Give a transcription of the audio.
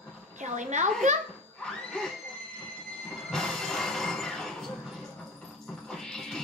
Kelly Malcolm.